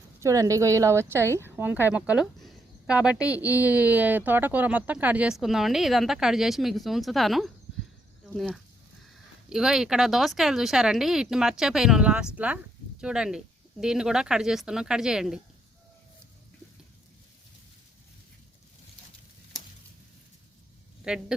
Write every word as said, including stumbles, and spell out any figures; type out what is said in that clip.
చూడండి, ఇగో ఇలా వచ్చాయి వంకాయ మొక్కలు. కాబట్టి ఈ తోటకూర మొత్తం కట్ చేసుకుందామండి. ఇదంతా కట్ చేసి మీకు చూంచుతాను. ఇగో ఇక్కడ దోసకాయలు చూశారండి, వీటిని మర్చిపోయినాం లాస్ట్లో. చూడండి, దీన్ని కూడా కట్ చేస్తున్నాం. కట్ చేయండి. రెడ్.